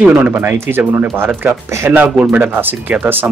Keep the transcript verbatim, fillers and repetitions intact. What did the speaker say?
उन्होंने बनाई थी जब उन्होंने भारत का पहला गोल्ड मेडल हासिल किया था।